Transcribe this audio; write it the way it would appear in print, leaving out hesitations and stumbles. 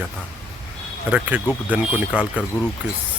था। रखे गुप्त धन को निकालकर गुरु के।